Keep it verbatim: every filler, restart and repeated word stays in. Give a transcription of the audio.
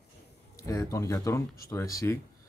ε, των γιατρών στο ΕΣΥ.